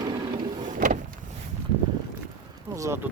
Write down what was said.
Ну, ззаду.